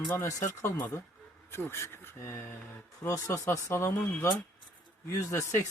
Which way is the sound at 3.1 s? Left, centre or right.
Left.